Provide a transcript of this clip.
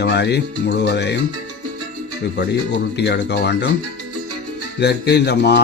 இந்த மாதிரி முழுவதையும் இப்படி உருட்டி எடுக்க வேண்டும். இதற்கு இந்த.